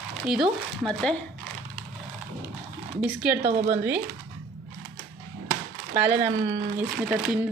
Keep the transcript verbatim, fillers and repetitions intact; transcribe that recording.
ಇದು ಮತ್ತು ಬಿಸ್ಕೆಟ್ ತೊಗೊಬಂದ್ವಿ. ಆಲೇ ನಮ್ಮ ಇಸ್ಮಿತ ತಿಂದು.